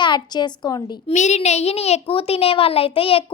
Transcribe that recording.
Add చేసుకోండి. మీరు నెయ్యిని ఎక్కువ తినే వాళ్ళైతే ఎక్కువ.